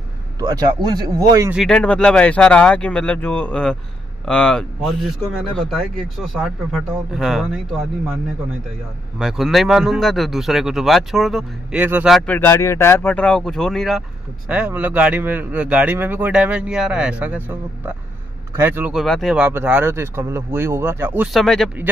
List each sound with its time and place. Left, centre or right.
0.4 s speech: centre
1.6 s speech: centre
9.2 s speech: centre
12.3 s speech: centre